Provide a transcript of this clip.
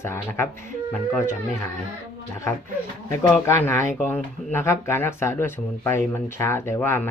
ษานะครับ มันก็จะไม่หายนะครับ แล้วก็การหายของนะครับ การรักษาด้วยสมุนไพรมันช้าแต่ว่ามัน